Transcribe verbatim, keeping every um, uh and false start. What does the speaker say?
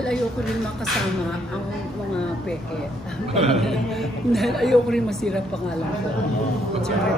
Ayoko rin makasama ang mga peke. Dahil ayoko rin masira pangalan ko. It's yung.